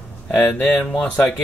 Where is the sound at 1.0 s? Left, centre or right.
Left.